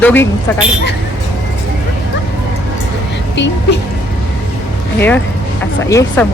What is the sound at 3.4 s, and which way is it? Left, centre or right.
Speech, left.